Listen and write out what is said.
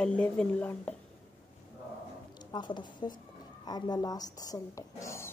I live in London. Now for the fifth and the last sentence.